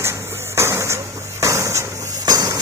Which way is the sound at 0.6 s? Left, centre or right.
Right.